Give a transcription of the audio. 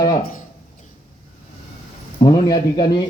म्हणून या ठिकाणी.